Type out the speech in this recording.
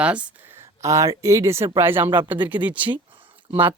আর এই ড্রেসের প্রাইস আমরা আপনাদেরকে দিচ্ছি মাত্র।